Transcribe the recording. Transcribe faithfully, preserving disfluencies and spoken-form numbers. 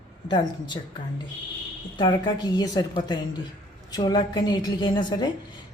దాల్చిన చెక్క అండి. తడకాకి ఇవే సరిపోతాయండి. చోలాకని వీటికైనా సరే.